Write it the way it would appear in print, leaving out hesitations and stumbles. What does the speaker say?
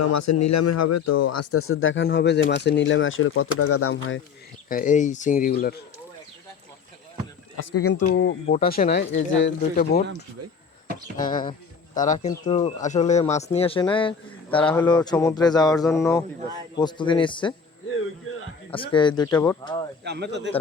মাছের নিলামে হবে, তো আস্তে আস্তে দেখানো হবে যে মাছের নিলামে আসলে কত টাকা দাম হয় এই চিংড়িগুলোর। আজকে কিন্তু বোট আসে নাই, এই যে দুইটা বোট, তারা কিন্তু আসলে মাছ নিয়ে আসে নাই, তারা হলো সমুদ্রে যাওয়ার জন্য প্রস্তুতি নিচ্ছে। আজকে এই দুইটা বোট।